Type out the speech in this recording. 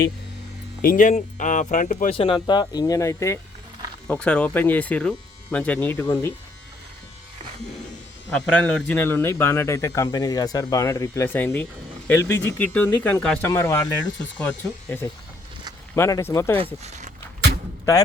Engine front position అంతా engine అయితే ఒకసారి ఓపెన్ చేసిర్రు, మంచిగా నీట్గా ఉంది. అప్రాన్లు ఒరిజినల్ ఉన్నాయి. బానట్ అయితే కంపెనీది కాదు sir, bonnet replace అయింది. ఎల్పిజి కిట్ ఉంది కానీ కస్టమర్ వాడలేడు, చూసుకోవచ్చు. వేసే బానట్ వేసి మొత్తం వేసి. టైర్.